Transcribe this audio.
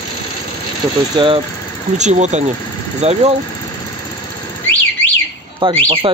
Все, то есть ключи вот они, завел. Также поставил.